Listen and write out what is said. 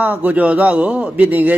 ကိုကျော်စွာကိုအပြစ်တင်ခဲ့